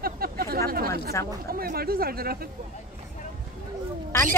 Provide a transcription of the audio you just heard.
하품한 잠 온다. 어머니 말도 잘 들어. 안 돼.